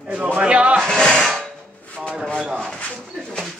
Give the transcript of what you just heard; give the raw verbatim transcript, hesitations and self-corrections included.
いいよ。前だ前だ。